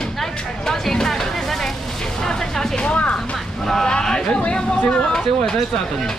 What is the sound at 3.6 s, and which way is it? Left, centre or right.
Speech, centre.